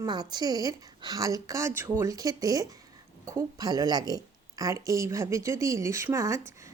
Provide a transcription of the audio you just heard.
মাছের হালকা ঝোল খেতে খুব ভালো লাগে, আর এইভাবে যদি ইলিশ মাছ।